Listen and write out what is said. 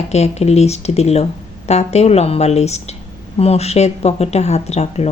একে একে লিস্ট দিল, তাতেও লম্বা লিস্ট। মোর্শেদ পকেটে হাত রাখল।